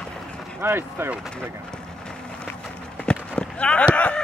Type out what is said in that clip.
ナイスだよ。